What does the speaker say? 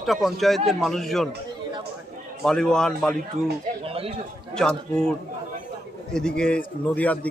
পঞ্চায়েতের মানুষজন বালি 1, বালি 2, চাঁদপুর, এদিকে নদিয়ার দিক।